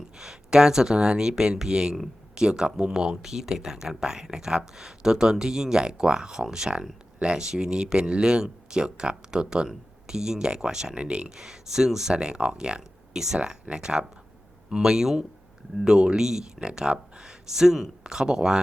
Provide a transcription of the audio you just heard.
การสนทนานี้เป็นเพียงเกี่ยวกับมุมมองที่แตกต่างกันไปนะครับ ตัวตนที่ยิ่งใหญ่กว่าของฉัน และชีวิตนี้เป็นเรื่องเกี่ยวกับตัวตนที่ยิ่งใหญ่กว่าฉันนั่นเอง ซึ่งแสดงออกอย่างอิสระนะครับ มิวโดลี่นะครับ ซึ่งเขาบอกว่า